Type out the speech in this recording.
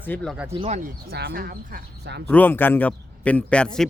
10 แล้วก็ที่นอนอีกสาม สามค่ะ สาม ร่วมกันก็เป็น 80